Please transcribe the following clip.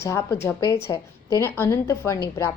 જાપ જપે છે તેને અનંત ફળની પ્રાપ્તિ.